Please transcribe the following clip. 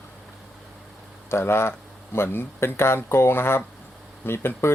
แต่ละเหมือนเป็นการโกงนะครับ มีเป็นปื้น